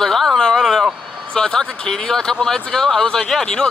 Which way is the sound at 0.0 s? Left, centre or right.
Centre.